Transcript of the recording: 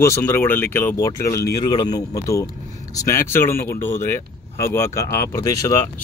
ಸಂದರ್ಭಗಳಲ್ಲಿ ಕೆಲವು ಬಾಟ್ಲ್ಗಳಲ್ಲಿ ನೀರುಗಳನ್ನು ಮತ್ತು ಸ್ನ್ಯಾಕ್ಸ್ಗಳನ್ನು ಕೊಂಡು ಹೋದರೆ ಹಾಗೂ ಆ ಪ್ರದೇಶದ.